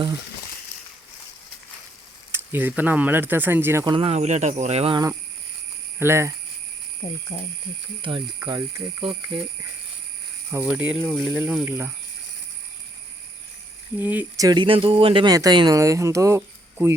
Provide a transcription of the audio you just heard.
ഇതിപ്പോൾ നമ്മളെടുത്ത സഞ്ചിനെ കൊണ്ടൊന്നും ആവില്ല കേട്ടോ, കുറേ വേണം അല്ലേ? തൽക്കാലത്തേക്ക്. തൽക്കാലത്തേക്കൊക്കെ. അവിടെയെല്ലാം ഉള്ളിലെല്ലാം ഉണ്ടല്ലോ. ഈ ചെടീനെന്തോ എന്റെ മേത്തായിരുന്നു, എന്തോ. കുഴി.